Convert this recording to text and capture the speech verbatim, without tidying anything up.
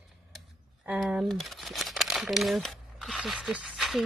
Um, I don't know, this is the